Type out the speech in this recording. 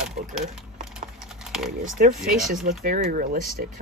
Booger. Here he is. Their faces look very realistic.